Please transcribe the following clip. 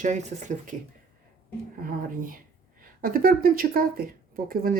Получаються сливки гарні. А тепер будемо чекати, поки вони.